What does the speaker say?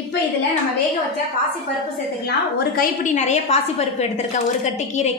இப்போ இதில் நம்ம வேக வச்ச பாசி பருப்பு சேர்த்துக்கலாம். ஒரு கைப்பிடி நிறைய பாசி பருப்பு எடுத்திருக்கேன் ஒரு கட்டு கீரை.